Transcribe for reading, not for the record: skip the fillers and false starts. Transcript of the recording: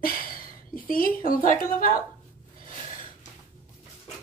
You see what I'm talking about?